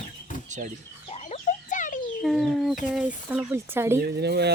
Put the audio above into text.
ചാടി. ഗൈസ്, പുൽച്ചാടി. ഇതിനെ.